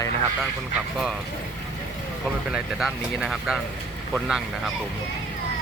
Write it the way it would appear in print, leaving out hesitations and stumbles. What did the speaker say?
นะครับ ด้านคนขับก็ ไม่เป็นไรแต่ด้านนี้นะครับ ด้านคนนั่งนะครับผม